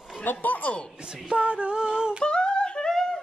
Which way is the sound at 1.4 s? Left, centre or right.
Right.